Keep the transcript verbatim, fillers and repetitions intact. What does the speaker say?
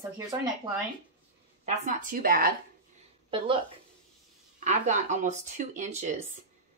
So here's our neckline. That's not too bad, but look, I've got almost two inches.